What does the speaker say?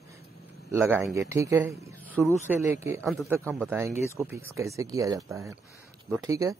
लगाएंगे, ठीक है। शुरू से लेके अंत तक हम बताएंगे इसको फिक्स कैसे किया जाता है, तो ठीक है।